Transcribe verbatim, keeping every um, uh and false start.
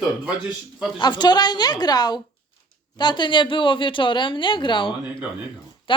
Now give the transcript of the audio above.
dwadzieścia, dwa tysiące A wczoraj nie grał. Taty nie było wieczorem, nie grał. No, nie grał, nie grał.